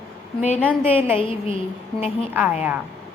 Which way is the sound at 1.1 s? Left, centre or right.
Left.